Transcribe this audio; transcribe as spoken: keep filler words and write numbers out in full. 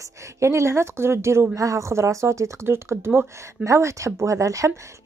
يعني لهنا تقدروا ديروا معاها خضرة sautée، تقدروا تقدموه مع واه تحبوا هذا اللحم.